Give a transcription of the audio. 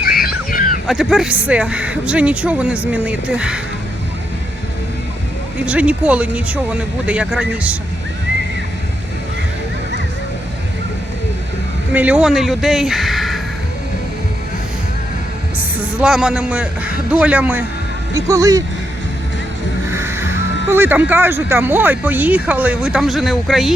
А тепер все, вже нічого не змінити. І вже ніколи нічого не буде, як раніше. Мільйони людей з зламаними долями. І коли там кажуть, там, ой, поїхали, ви там вже не українці.